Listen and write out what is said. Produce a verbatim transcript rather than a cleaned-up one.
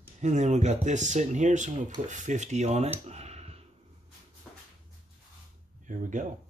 And then we got this sitting here, so I'm gonna put fifty on it. Here we go.